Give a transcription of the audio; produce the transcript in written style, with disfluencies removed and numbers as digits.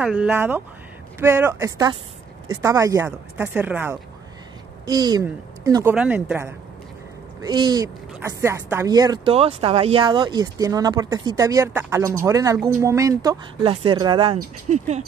Al lado, pero está vallado, está cerrado. Y no cobran entrada. Y, o sea, está abierto, está vallado y tiene una puertecita abierta. A lo mejor en algún momento la cerrarán.